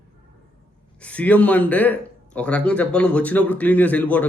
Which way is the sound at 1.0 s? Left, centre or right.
Centre.